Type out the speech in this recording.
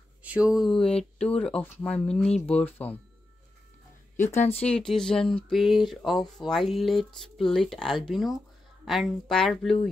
Show you a tour of my mini bird farm. You can see it is a pair of violet split albino and Parblue